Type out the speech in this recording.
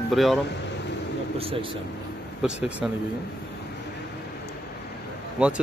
1,5. 1.80. 1.80 ekan. Bularchi?